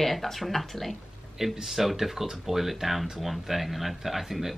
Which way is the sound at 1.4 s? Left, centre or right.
Centre.